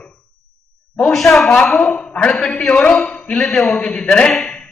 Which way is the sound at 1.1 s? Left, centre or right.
Centre.